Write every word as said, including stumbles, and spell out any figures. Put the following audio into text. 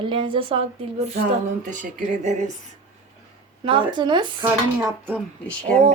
Ellerinize sağlık Dilber Usta. Sağ olun, teşekkür ederiz. Ne yaptınız? Karın yaptım, işkembe.